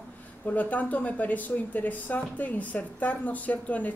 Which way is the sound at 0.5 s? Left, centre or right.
Left.